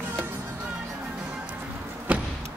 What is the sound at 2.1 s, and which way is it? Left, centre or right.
Vehicle, right.